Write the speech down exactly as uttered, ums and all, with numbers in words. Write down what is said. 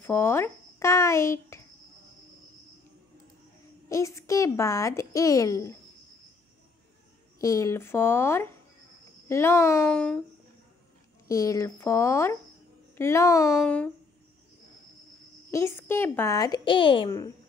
For kite. इसके बाद L, L for long, L for long. इसके बाद M.